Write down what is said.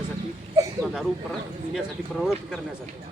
किंवा दारू पिण्यासाठी प्रवृत्त करण्यासाठी.